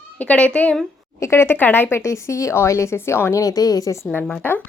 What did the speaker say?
ఇక్కడైతే కడాయి పెట్టేసి ఆయిల్ వేసేసి ఆనియన్ అయితే వేసేసింది అనమాట.